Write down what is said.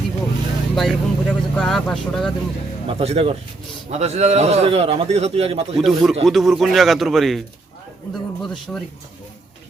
দিব ভাই ফোন করে কইছে 500 টাকা দিব। মাথা সিধা কর, মাথা সিধা কর, আমার দিকে তুই আগে মাথা সিধা কর। উদয়পুর, উদয়পুর কোন জায়গা তোর বাড়ি? উদয়পুর বদেশ্বরী।